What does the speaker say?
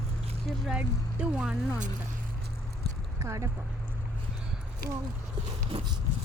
Red one ഉണ്ട്. കടപ്പ. ഓ.